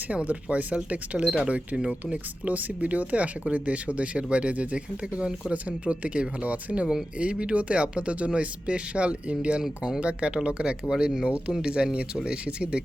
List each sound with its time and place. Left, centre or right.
0.1 s speech: right
10.8 s speech: centre